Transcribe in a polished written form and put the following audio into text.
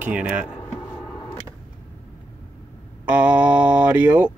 Keying at. Audio.